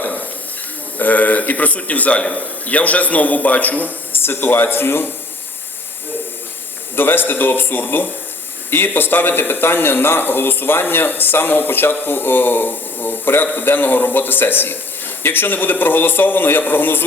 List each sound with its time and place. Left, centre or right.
0.9 s a man's voice: left
6.9 s speech: left